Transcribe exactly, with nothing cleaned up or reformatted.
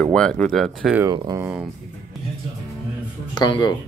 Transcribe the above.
Whacked with that tail, um, Congo.